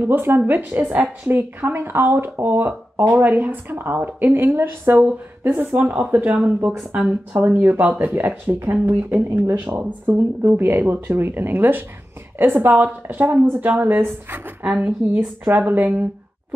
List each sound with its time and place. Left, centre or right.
0.0 s a woman's voice: right
14.6 s speech: centre